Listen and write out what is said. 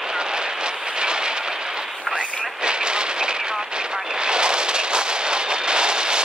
Correct. Left 60 knots, departure.